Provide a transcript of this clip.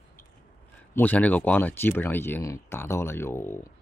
目前这个瓜呢，基本上已经达到了有。